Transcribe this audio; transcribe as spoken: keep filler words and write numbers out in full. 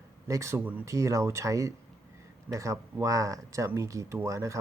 เลขศูนย์ที่เราใช้นะครับว่าจะมีกี่ตัวนะครับ